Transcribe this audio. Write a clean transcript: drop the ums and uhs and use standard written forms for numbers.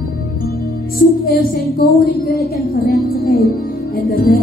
Zoek eerst zijn koninkrijk en gerechtigheid en de rest.